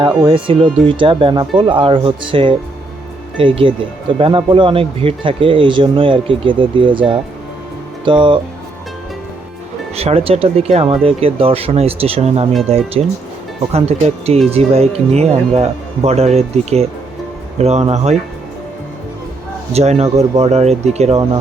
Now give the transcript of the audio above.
Way ছিল দুইটা, বেনাপোল আর হচ্ছে এই গেদে। তো বেনাপোলে অনেক ভিড় থাকে, এই জন্যই আর কি গেদে দিয়ে যাওয়া। তো 4:30টার দিকে আমাদেরকে দর্শনা স্টেশনে নামিয়ে দেয় ট্রেন। ওখান থেকে একটি ইজি বাইক নিয়ে আমরা বর্ডারের দিকে রওনা হই, জয়নগর বর্ডারের দিকে রওনা।